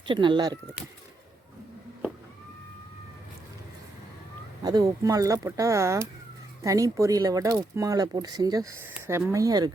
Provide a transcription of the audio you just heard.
நல்லா இருக்குதுங்க. அது உப்புமாலாம் போட்டால் தனி பொரியலை விட உப்புமாவில் போட்டு செஞ்சால் செம்மையாக இருக்குது.